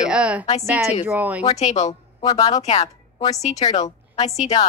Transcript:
I see bad tooth. Drawing. Or table. Or bottle cap. Or sea turtle. I see dog.